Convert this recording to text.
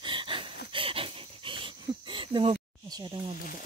Masyadong mababa.